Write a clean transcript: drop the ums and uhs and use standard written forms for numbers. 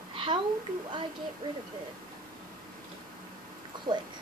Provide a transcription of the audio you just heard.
How do I get rid of it? Click.